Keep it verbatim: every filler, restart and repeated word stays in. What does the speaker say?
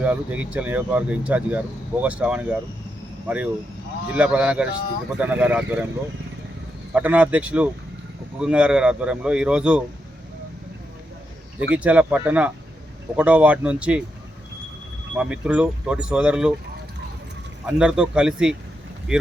గారు, జగిత్యాల నియోజకవర్గ ఇన్ఛార్జ్ గారు బోగ శ్రావణ్ గారు మరియు జిల్లా ప్రధాన కార్యదర్శి తిరుపతి అన్న గారి ఆధ్వర్యంలో, పట్టణాధ్యక్షులు కుక్కు గంగాధర్ గారి ఆధ్వర్యంలో ఈరోజు జగిత్యాల పట్టణ ఒకటో వార్డు నుంచి మా మిత్రులు, తోటి సోదరులు అందరితో కలిసి.